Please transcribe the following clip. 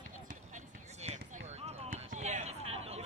He wants you to pet his ears. Like, Sam, you are in charge, right? Yeah.